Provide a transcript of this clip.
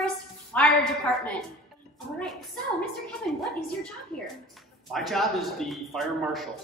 Fire Department. All right, so Mr. Kevin, what is your job here? My job is the fire marshal.